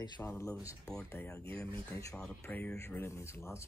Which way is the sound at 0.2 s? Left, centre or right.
Left.